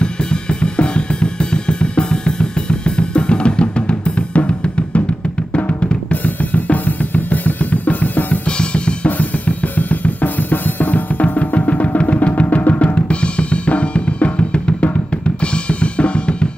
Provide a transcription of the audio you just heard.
(no speech)